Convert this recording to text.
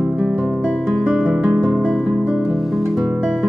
(no speech)